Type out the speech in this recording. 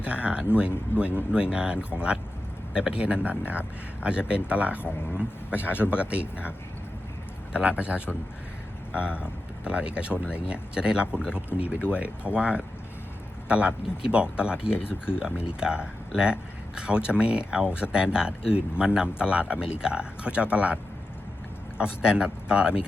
ทหารหน่วยงานของรัฐในประเทศนั้นๆนะครับ อาจจะเป็นตลาดของประชาชนปกตินะครับ ตลาดประชาชน ตลาดเอกชนอะไรเงี้ยจะได้รับผลกระทบตรงนี้ไปด้วย เพราะว่า ตลาดอย่างที่บอกตลาดที่ใหญ่ที่สุดคืออเมริกา และเขาจะไม่เอา standard อื่นมานำตลาดอเมริกา เขาจะเอา standard ตลาดอเมริกา